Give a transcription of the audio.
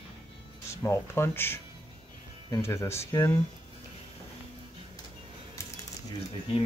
Small punch into the skin. Use the